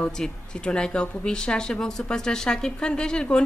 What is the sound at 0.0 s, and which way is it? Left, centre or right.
Speech, centre.